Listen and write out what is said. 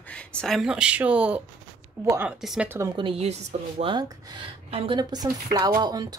So I'm not sure what this method I'm going to use is going to work. I'm going to put some flour on